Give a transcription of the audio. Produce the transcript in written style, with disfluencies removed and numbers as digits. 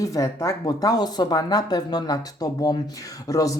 Tak? Bo ta osoba na pewno nad tobą rozmawia.